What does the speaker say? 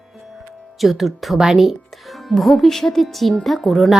চতুর্থ বাণী, ভবিষ্যতে চিন্তা করো না।